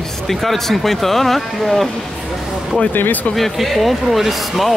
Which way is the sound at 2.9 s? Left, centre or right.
Left.